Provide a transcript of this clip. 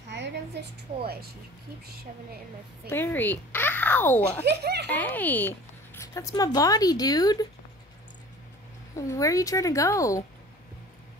Tired of this toy. She keeps shoving it in my face. Barry. Ow! Hey! That's my body, dude. Where are you trying to go?